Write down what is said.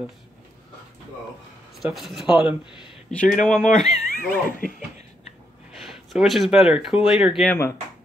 Stuff at the bottom. You sure you don't want more? No. So which is better, Kool-Aid or Gamma?